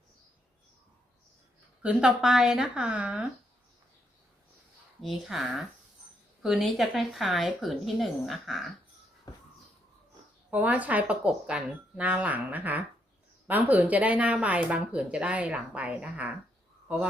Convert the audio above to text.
ผืนต่อไปนะคะ นี่ค่ะ ผืนนี้จะคล้ายๆผืนที่หนึ่งนะคะ เพราะว่าใช้ประกบกันหน้าหลังนะคะ บางผืนจะได้หน้าใบ บางผืนจะได้หลังใบนะคะ เพราะว่า